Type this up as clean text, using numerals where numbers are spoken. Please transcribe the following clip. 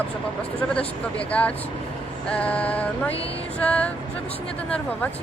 Dobrze po prostu, że będę szybko biegać. No i żeby się nie denerwować.